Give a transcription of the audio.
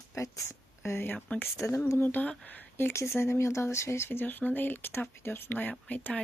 Sohbet yapmak istedim. Bunu da ilk izlenim ya da alışveriş videosunda değil, kitap videosunda yapmayı tercih